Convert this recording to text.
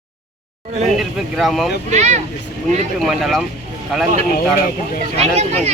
కుందుర్పి గ్రామం, కుందుర్పి మండలం, కళందూరు తాలూకు, అనంతపురం.